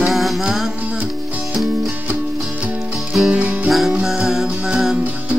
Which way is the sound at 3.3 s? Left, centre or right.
Centre.